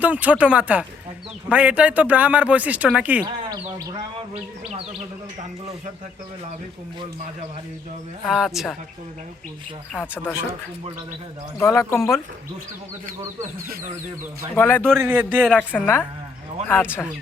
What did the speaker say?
একদম ছোট মাথা। একদম। ভাই, এটাই তো ব্রাহ্মার বৈশিষ্ট্য নাকি? হ্যাঁ, ব্রাহ্মার বৈশিষ্ট্য মাথা ছোট হবে, কানগুলো ওষার থাকতে হবে, লাভে কম্বল, মাজা ভারী হতে হবে, হ্যাঁ, আচ্ছা। কুঁজ থাকতে হবে, দেখো কুঁজটা। আচ্ছা দর্শক, কম্বলটা দেখা দাও। গলা কম্বল, দুষ্ট প্রকৃতির গরু তো, দড়ি দিয়ে গলায় দড়ি দিয়ে রাখছেন না? হ্যাঁ, অনেক আচ্ছা। ঝোল।